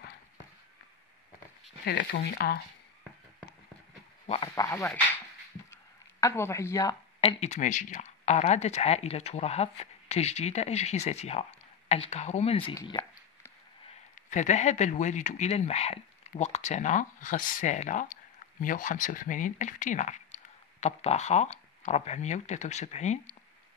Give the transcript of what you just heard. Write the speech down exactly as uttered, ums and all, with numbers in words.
ثلاثمائة وأربعة وعشرون. الوضعية الإدماجية. أرادت عائلة رهف تجديد أجهزتها الكهرومنزلية، فذهب الوالد إلى المحل واقتنى غسالة مئة وخمسة وثمانين ألف دينار، طباخة أربعمائة وثلاثة وسبعين.